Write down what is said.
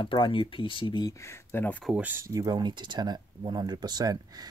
A brand new PCB, then of course you will need to tin it 100%.